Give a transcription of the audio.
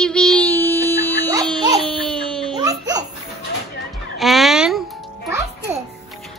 TV. What's this? And What's this?